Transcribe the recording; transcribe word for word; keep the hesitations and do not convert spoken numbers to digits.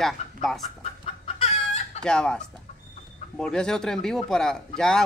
Ya, basta. Ya basta. Volví a hacer otro en vivo para ya.